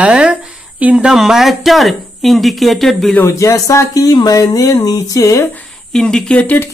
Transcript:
है, in the matter indicated below, जैसा कि मैंने नीचे इंडिकेटेड।